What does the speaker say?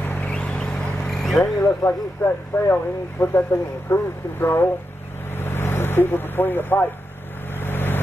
Jamie looks like he's setting sail. He needs to put that thing in cruise control and keep it between the pipes.